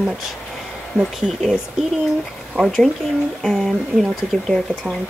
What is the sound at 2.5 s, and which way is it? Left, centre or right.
Speech, right.